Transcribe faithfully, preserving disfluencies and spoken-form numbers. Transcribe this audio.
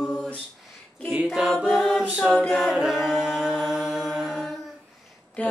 Kita bersaudara.